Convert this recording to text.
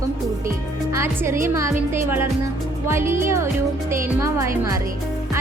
കൂട്ടി. ആ ചെറിയ മാവിൻ തൈ വളർന്ന് വലിയ ഒരു തേന്മാവായി മാറി.